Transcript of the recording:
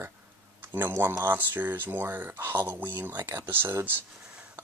You know, more monsters, more Halloween-like episodes.